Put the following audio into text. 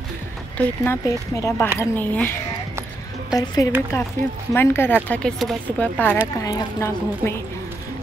तो इतना पेट मेरा बाहर नहीं है, पर फिर भी काफ़ी मन कर रहा था कि सुबह सुबह पार्क आएँ, अपना घूमें।